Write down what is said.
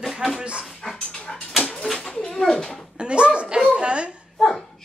The cameras. And this is Echo.